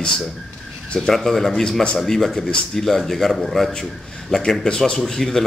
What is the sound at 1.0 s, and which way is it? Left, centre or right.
Speech, centre.